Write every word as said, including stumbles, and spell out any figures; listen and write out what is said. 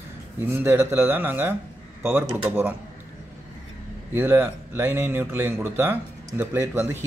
இந்த இடத்துல தான் நாங்கள் பவர் கொடுக்க போகிறோம். இதில் லைனையும் நியூட்ரலையும் கொடுத்தா இந்த பிளேட் வந்து.